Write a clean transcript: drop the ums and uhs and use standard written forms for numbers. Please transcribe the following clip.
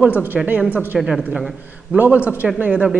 சப்ஸ்ட்ரேட்டை என் சப்ஸ்ட்ரேட்டை எடுத்துக்கிறாங்க. குளோபல் சப்ஸ்ட்ரேட்னா எது அப்படின்னு?